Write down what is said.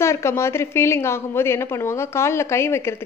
இருக்க மாதிரி ஃபீலிங் ஆகும்போது என்ன பண்ணுவாங்க, காலில் கை வைக்கிறதுக்கு.